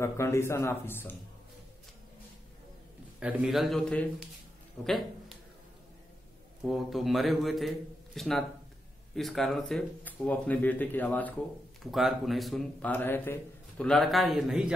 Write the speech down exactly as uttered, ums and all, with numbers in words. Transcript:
The condition of his son. Admiral जो थे, okay, वो तो मरे हुए थे, इस ना इस कारण से वो अपने बेटे की आवाज को, पुकार को नहीं सुन पा रहे थे। तो लड़का ये नहीं।